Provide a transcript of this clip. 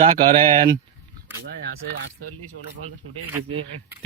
করেন। আছে 48 49 উঠে গেছে।